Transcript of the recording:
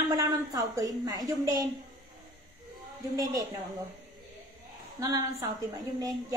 55 56 kg mã dung đen. Dung đen đẹp nè mọi người. 55 56 kg mã dung đen.